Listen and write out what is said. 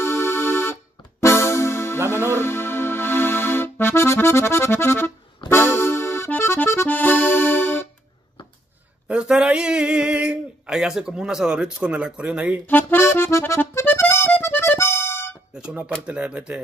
La menor. Estar ahí. Ahí hace como unos adornitos con el acordeón ahí. De hecho, una parte le mete.